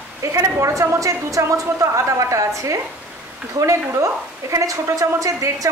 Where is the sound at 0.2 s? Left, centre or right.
Right.